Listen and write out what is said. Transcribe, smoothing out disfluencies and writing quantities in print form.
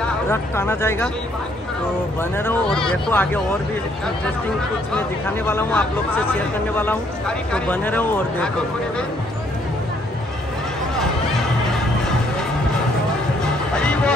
रथ टाना जाएगा। तो बने रहो और देखो आगे और भी इंटरेस्टिंग कुछ मैं दिखाने वाला हूँ, आप लोग से शेयर करने वाला हूँ, तो बने रहो और देखो।